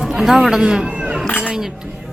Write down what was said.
എന്താ അവിടെ നിന്ന് ഇത് കഴിഞ്ഞിട്ട്.